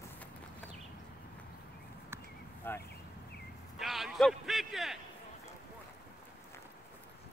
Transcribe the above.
All right. Go.